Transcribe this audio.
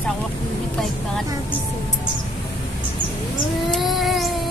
Insya Allah ini baik banget.